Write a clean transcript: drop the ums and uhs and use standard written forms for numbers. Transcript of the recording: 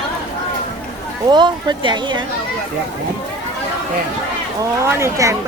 โอ้เพิ่นแจกอีหยัง แจกของ แป้ง อ๋อ นี่แจก